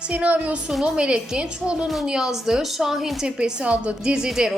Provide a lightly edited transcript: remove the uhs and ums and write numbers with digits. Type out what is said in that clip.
Senaryosunu Melek Gençoğlu'nun yazdığı Şahin Tepesi adlı dizide